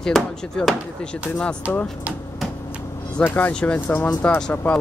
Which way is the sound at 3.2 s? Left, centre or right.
Left.